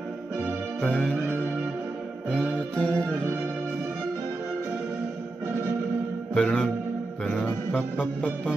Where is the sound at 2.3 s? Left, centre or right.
Centre.